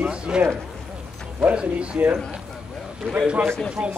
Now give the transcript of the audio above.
ECM. What is an ECM? Electronic control.